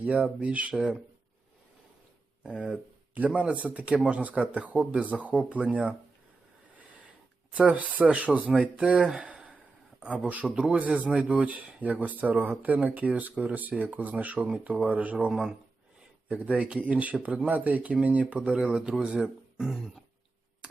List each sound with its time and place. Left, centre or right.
0.0 s speech: right
2.4 s speech: right
7.5 s speech: right
8.3 s speech: centre
9.2 s a sound: right
10.2 s speech: right
15.3 s speech: centre
16.3 s speech: right; by 19.9 s centre